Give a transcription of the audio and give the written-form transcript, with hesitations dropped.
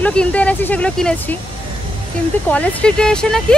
কিনতে এনেছি সেগুলো কিনেছি, কিন্তু কলেজ স্ট্রিটে এসে নাকি।